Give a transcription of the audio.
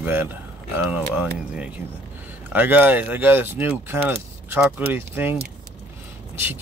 Bad. I don't know. I don't even think I keep that. Alright, guys, I got this new kind of chocolatey thing.